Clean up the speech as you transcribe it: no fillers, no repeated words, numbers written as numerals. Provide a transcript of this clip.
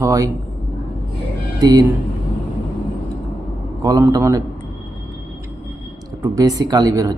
6, 3, কলমটা মানে একটু বেশি কালি বের হচ্ছে।